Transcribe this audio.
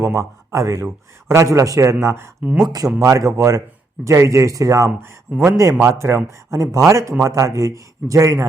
કરવામાં આવેલું. રાજુલા શહેરના મુખ્ય માર્ગ પર જય જય શ્રી રામ, વંદે માતરમ અને ભારત માતા કી જયના.